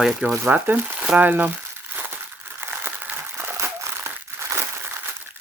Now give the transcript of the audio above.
Як його звати правильно.